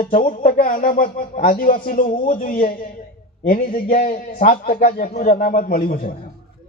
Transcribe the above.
14% અનામત આદિવાસીનું હોવું જોઈએ, એની જગ્યાએ 7% જેટલું જ અનામત મળ્યું છે.